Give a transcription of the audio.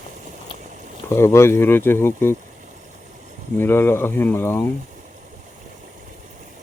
5x0चे hook एक मिळालं आहे मला.